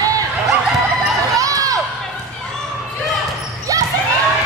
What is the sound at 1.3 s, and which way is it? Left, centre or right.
Crowd, right.